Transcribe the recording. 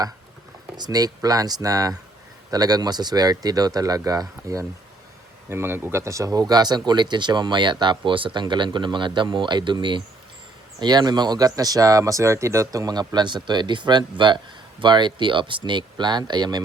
Snake plants na talagang masuswerte daw talaga. Ayan. May mga ugat na siya. Hugasan ko ulit yan siya mamaya. Tapos, tatanggalan ko ng mga damo ay dumi. Ayan, may mga ugat na siya. Maswerte daw itong mga plants na to. Different variety of snake plant. Ayan, may